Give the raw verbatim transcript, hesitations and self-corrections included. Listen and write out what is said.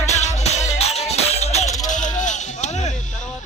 తర్వాత.